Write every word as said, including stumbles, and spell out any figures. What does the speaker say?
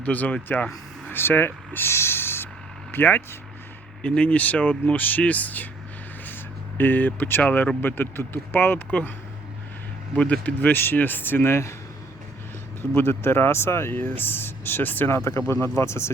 До залиття. Ще п'ять і нині ще одну шість. І почали робити тут опалубку. Буде підвищення стіни. Тут буде тераса і ще стіна така буде на двадцять.